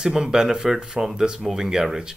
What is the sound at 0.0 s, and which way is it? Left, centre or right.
Speech, centre.